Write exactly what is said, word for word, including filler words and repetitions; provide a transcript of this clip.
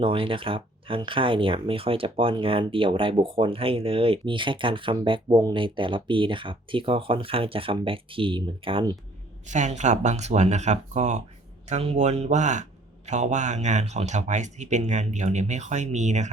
น้อยนะครับ ทางค่ายเนี่ยไม่ค่อยจะป้อนงานเดี่ยวรายบุคคลให้เลย มีแค่การ comeback วงในแต่ละปีนะครับ ที่ก็ค่อนข้างจะ comeback ถี่เหมือนกัน แฟนคลับบางส่วนนะครับก็กังวลว่าเพราะว่างานของ TWICE ที่เป็นงานเดี่ยวเนี่ยไม่ค่อยมีนะครับ